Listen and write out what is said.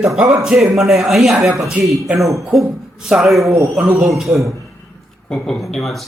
તફાવત છે, મને અહીં આવ્યા પછી એનો ખૂબ સારો એવો અનુભવ થયો. ખૂબ ખૂબ ધન્યવાદ.